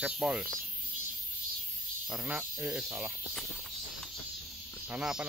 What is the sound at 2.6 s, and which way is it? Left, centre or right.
Speech, centre.